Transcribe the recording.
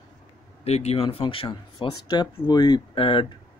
a given function. First step, we add